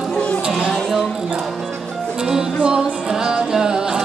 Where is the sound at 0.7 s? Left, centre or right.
Centre.